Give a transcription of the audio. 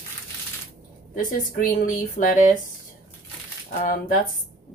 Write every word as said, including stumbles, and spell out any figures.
This is green leaf lettuce. Um, that's